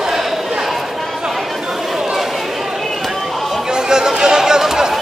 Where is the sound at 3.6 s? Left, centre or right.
Centre.